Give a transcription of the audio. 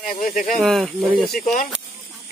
হ্যাঁ, মরে গেছে।